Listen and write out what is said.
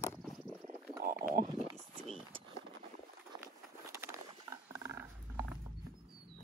Oh, he's sweet.